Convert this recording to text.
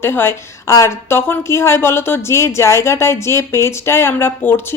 হয়। আর তখন কি হয় বলো তো, যে জায়গাটায় যে পেজটায় আমরা পড়ছি।